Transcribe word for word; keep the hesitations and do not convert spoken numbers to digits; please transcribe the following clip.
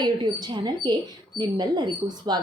YouTube ಚಾನಲ್ಗೆ ನಿಮ್ಮೆಲ್ಲರಿಗೂ ಸ್ವಾಗತ.